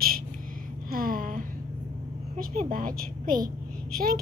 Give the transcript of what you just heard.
Where's my badge? Wait, should I